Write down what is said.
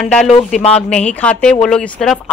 अंडा लोग दिमाग नहीं खाते, वो लोग इस तरफ।